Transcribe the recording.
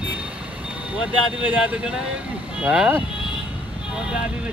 वो आदमी जाते चला। हाँ? वो आदमी।